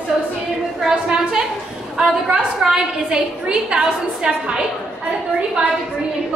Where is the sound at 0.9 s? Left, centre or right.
Centre.